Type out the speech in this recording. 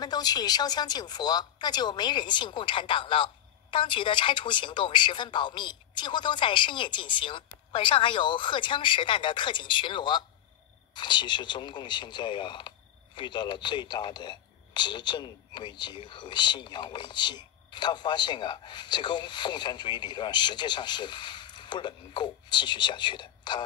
们都去烧香敬佛，那就没人信共产党了。当局的拆除行动十分保密，几乎都在深夜进行，晚上还有荷枪实弹的特警巡逻。其实中共现在呀，遇到了最大的执政危机和信仰危机。他发现啊，这个共产主义理论实际上是不能够继续下去的。他。